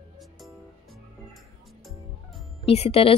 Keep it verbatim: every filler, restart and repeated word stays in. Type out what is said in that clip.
इसी तरह।